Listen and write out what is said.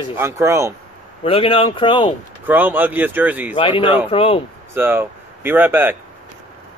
On Chrome. We're looking on Chrome. Chrome ugliest jerseys. Writing on Chrome. So, be right back.